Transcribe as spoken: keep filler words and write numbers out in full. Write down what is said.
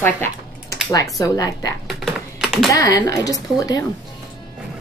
Like that. Like so, like that. And then I just pull it down.